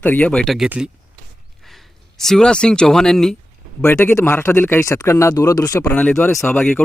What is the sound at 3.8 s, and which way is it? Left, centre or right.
Speech, left.